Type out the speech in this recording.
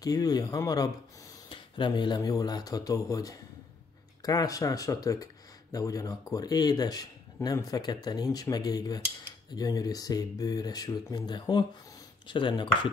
Kihűljön hamarabb. Remélem, jól látható, hogy kásás a tök, de ugyanakkor édes, nem fekete, nincs megégve, gyönyörű szép bőre sült mindenhol, és ez ennek a.